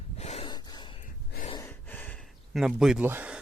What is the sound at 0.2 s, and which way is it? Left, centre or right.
Gasp, left.